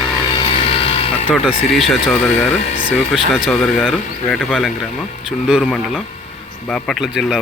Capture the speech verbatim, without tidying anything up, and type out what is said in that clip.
అత్తోట శిరీష చౌదరి గారు, శివకృష్ణ చౌదరి గారు, వేటపాలెం గ్రామం, చుండూరు మండలం, బాపట్ల జిల్లా.